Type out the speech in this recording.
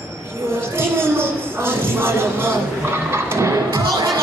Ora devono arrivare a mano.